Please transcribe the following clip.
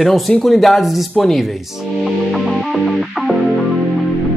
Serão 5 unidades disponíveis.